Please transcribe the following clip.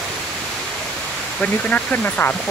วันนี้ก็นัดเพื่อนมา3 คน